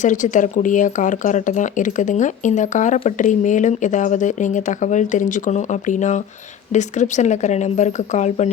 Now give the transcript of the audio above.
அனுசரித்து தரக்கூடிய கார் காரட்டை தான் இருக்குதுங்க. இந்த காரை பற்றி மேலும் ஏதாவது நீங்கள் தகவல் தெரிஞ்சுக்கணும் அப்படின்னா டிஸ்கிரிப்ஷனில் இருக்கிற நம்பருக்கு கால் பண்ணி.